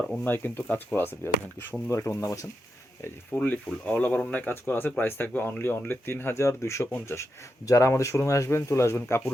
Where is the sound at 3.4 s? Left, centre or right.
Left.